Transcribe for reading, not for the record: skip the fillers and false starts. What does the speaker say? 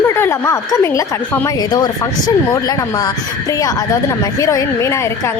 மட்டும் இல்லாமல் அப்கமிங்கில் கன்ஃபார்மாக ஏதோ ஒரு ஃபங்க்ஷன் மோடில் நம்ம பிரியா, அதாவது நம்ம ஹீரோயின் மீனா இருக்காங்க.